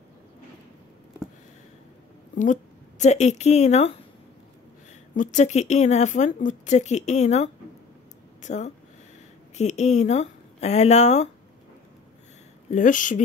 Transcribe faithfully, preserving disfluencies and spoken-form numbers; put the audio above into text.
متكئين متكئين عفوا متكئين متكئين على العشب.